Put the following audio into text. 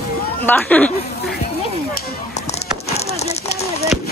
Bang.